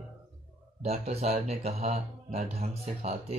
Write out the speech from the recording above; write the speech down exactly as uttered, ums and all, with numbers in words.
Doctor साहब ने कहा, न ढंग से खाते।